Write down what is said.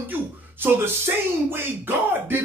You. So the same way God did